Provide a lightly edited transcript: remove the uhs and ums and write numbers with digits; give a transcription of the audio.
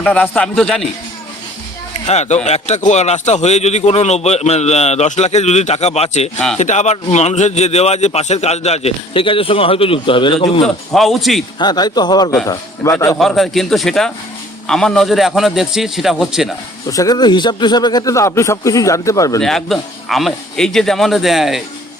রাস্তা আমি তো জানি। হ্যাঁ, তো একটা রাস্তা হয়ে যদি কোনো 90 মানে 10 লাখের যদি টাকা বাঁচে, সেটা আবার মানুষের যে দেওয়া যে পাশের কাজটা আছে সেই কাজের সঙ্গে হয়তো যুক্ত হবে, এরকম যুক্ত হওয়া উচিত। হ্যাঁ, তাই তো হওয়ার কথা। বা তাই হওয়ার কথা, কিন্তু সেটা আমার নজরে এখনো দেখছি সেটা হচ্ছে না। তো সেক্ষেত্রে হিসাব টিসাবের ক্ষেত্রে তো আপনি সবকিছু জানতে পারবেন। একদম। আমার এই যে যেমন।